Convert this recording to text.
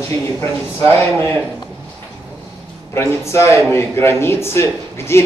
Значении проницаемые границы, где